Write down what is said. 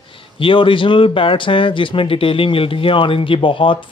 ये original bats हैं जिसमें डिटेलिंग मिल रही है और इनकी बहुत।